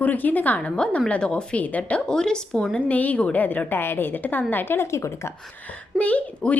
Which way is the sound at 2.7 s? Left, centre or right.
Left.